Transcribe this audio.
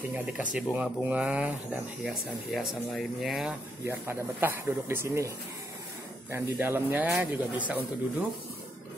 Tinggal dikasih bunga-bunga dan hiasan-hiasan lainnya biar pada betah duduk di sini. Dan di dalamnya juga bisa untuk duduk.